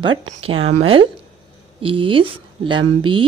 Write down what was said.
But camel is lumpy.